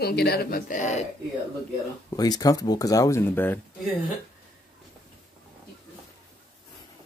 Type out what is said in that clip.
Gonna get out of my bed. Yeah, look at him. Well, he's comfortable because I was in the bed. Yeah.